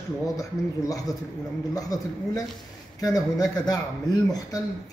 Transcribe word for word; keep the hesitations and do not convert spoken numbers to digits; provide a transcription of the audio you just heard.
واضح منذ اللحظة الأولى. منذ اللحظة الأولى كان هناك دعم للمحتل.